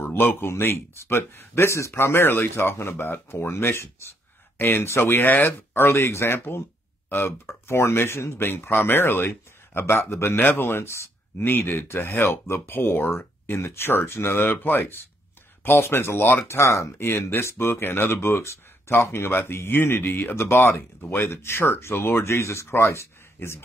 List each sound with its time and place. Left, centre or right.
0.0 s speech: left
4.6 s speech: left
4.8 s speech: left
5.8 s speech: left
11.4 s speech: left